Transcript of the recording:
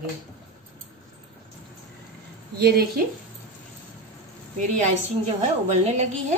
ये देखिए मेरी आइसिंग जो है उबलने लगी है।